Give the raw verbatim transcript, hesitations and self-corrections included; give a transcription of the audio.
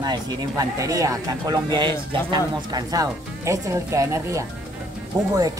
A decir infantería, acá en Colombia es, ya estamos cansados. Este es el que da energía. Jugo de